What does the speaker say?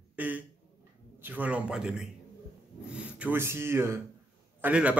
Et tu vas aller en boîte de nuit. Tu veux aussi aller là-bas.